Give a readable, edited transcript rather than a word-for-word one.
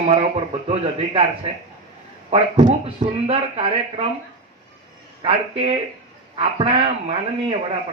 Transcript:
મારા ઉપર બધો જ અધિકાર છે, પણ ખૂબ સુંદર કાર્યક્રમ, કારણ કે આપણા માનનીય વડાપ્રધાન.